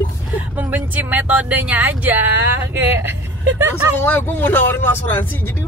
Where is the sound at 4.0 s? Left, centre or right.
Left.